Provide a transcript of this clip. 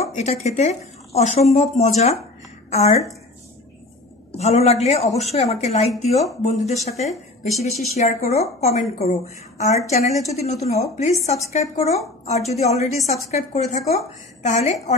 এটা খেতে অসম্ভব মজা। আর ভালো লাগলে অবশ্যই আমাকে লাইক দিও, বন্ধুদের সাথে বেশি বেশি শেয়ার করো, কমেন্ট করো। আর চ্যানেলে যদি নতুন হও প্লিজ সাবস্ক্রাইব করো, আর যদি অলরেডি সাবস্ক্রাইব করে থাকো তাহলে।